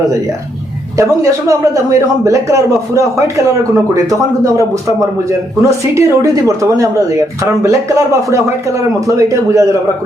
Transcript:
যাই। এবং যে সময় আমরা দেখবো এরকম ব্ল্যাক কালার বা পুরা হোয়াইট কালারের কোনো খুঁটি, তখন কিন্তু আমরা বুঝতাম পারবো যে কোনো সিটি রোডে দিয়ে বর্তমানে আমরা যাই। কারণ ব্ল্যাক কালার বা পুরা হোয়াইট কালারের মতলব এটা বোঝা যায় আমরা।